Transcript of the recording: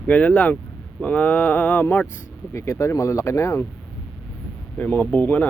Ganyan lang. Mga March. Makikita nyo, malalaki na yan. May mga bunga na.